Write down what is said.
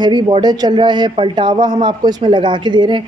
Heavy border चल रहा है, पलटावा हम आपको इसमें लगा के दे रहे हैं।